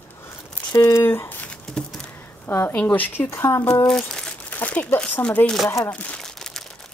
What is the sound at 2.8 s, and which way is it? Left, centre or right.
Speech, left.